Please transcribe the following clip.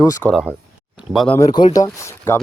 Use করা হয়। বাদামের খোলটা।